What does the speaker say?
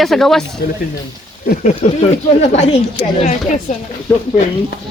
Sa gawas. Çok.